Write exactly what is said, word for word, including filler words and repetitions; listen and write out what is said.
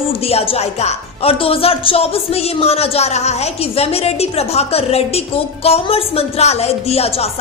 दिया जाएगा। और दो हज़ार चौबीस में ये माना जा रहा है कि वेमिरेड्डी प्रभाकर रेड्डी को कॉमर्स मंत्रालय दिया जा सकता।